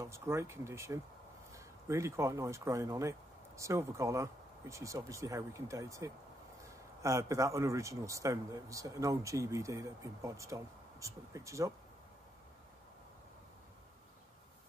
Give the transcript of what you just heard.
It's great condition, really quite nice grain on it. Silver collar, which is obviously how we can date it. But that unoriginal stem, that was an old GBD that had been bodged on. I'll just put the pictures up.